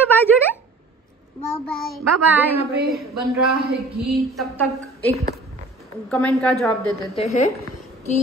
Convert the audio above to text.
Bye जोड़े, bye bye. यहाँ पे बन रहा है घी, तब तक एक कमेंट का जवाब दे देते हैं कि।